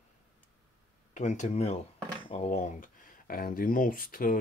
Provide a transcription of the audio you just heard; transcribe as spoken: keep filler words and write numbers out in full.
twenty mil long, and in most uh,